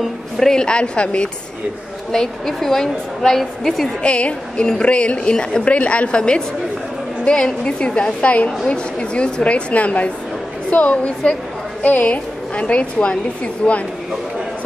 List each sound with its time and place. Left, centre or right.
0.5 s a woman's voice: centre
2.1 s a woman's voice: centre
4.0 s a woman's voice: left
13.6 s speech: centre